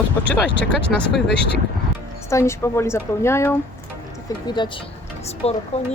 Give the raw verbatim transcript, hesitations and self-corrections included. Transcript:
Odpoczywać, czekać na swój wyścig. Stajnie się powoli zapełniają. Tak jak widać, sporo koni.